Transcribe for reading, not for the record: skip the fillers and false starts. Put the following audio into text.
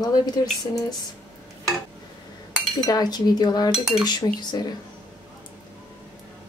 Alabilirsiniz. Bir dahaki videolarda görüşmek üzere.